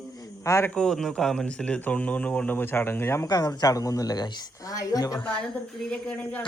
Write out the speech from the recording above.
ആരൊക്കെ ഒന്ന് കമന്റ്സിൽ 90-ന് കൊണ്ടുപോകുമ്പോൾ ചടങ്ങ്, നമുക്ക് അങ്ങനത്തെ ചടങ്ങൊന്നുമില്ല ഗൈസ്. ഈ ഒറ്റപ്പാലം തൃപ്തിയിലൊക്കെ ആണെങ്കിൽ.